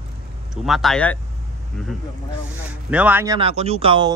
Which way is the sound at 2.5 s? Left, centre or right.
Centre.